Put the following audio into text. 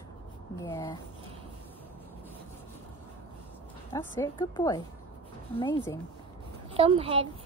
Yeah. That's it. Good boy. Amazing. Some heads.